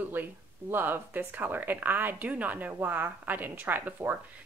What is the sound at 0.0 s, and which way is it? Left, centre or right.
Speech, right.